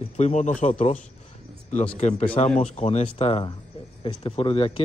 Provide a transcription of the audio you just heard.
Fuimos nosotros los que empezamos con este furrería. Aquí.